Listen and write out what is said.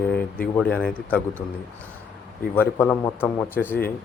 దిగుబడి అనేది తగ్గుతుంది. ఈ వరి పొలం మొత్తం వచ్చేసి.